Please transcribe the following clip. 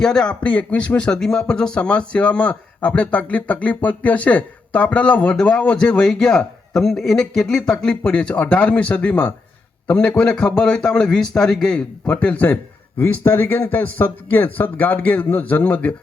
અત્યારે આપણી 21મી સદીમાં પણ જો સમાજ સેવામાં આપણે તકલીફ પડતી હશે તો આપણા વડવાઓ જે વહી ગયા, તમને એને કેટલી તકલીફ પડી છે 18મી સદીમાં. તમને કોઈને ખબર હોય તો આપણે 20 તારીખ ગઈ પટેલ સાહેબ, 20 તારીખે ને ત્યારે સત ગાડગેનો જન્મ.